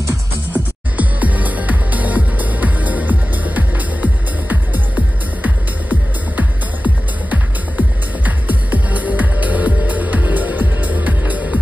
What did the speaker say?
(no speech)